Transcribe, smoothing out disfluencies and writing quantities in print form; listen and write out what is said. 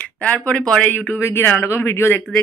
তারপরে পরে ইউটিউবে গিয়ে নানা রকম ভিডিও দেখতে।